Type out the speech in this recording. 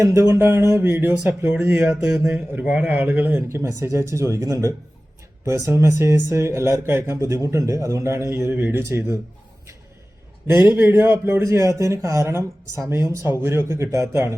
എന്തുകൊണ്ടാണ് videos upload ചെയ്യാത്തതെന്ന് ഒരുപാട് ആളുകൾ എനിക്ക് മെസ്സേജ് അയച്ച് ചോദിക്കുന്നുണ്ട്. പേഴ്സണൽ മെസ്സേജസ് എല്ലാവർക്കും അയക്കാൻ ബുദ്ധിമുട്ടുണ്ട്. അതുകൊണ്ടാണ് ഈ ഒരു വീഡിയോ ചെയ്തത്. Daily video upload ചെയ്യാത്തതിന് കാരണം സമയവും സൗകര്യമൊക്കെ കിട്ടാത്തതാണ്.